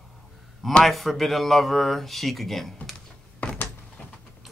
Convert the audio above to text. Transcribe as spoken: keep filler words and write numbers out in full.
My Forbidden Lover, Chic again.